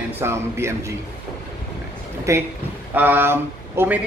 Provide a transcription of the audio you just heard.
And some BMG. Okay. Oh, maybe.